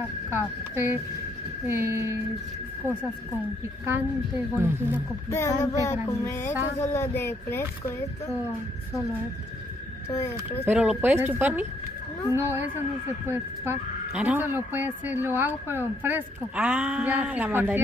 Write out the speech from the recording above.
Café, cosas con picante, golosina con picante. Pero no puedo comer eso, solo de fresco esto. Todo, solo esto. Solo de fresco. ¿Pero lo puedes chupar, mijo? No, eso no se puede chupar. Ah, ¿no? Eso lo puede hacer, lo hago pero en fresco. Ah, ya, la mandarina.